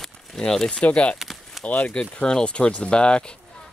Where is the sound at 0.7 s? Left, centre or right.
Left.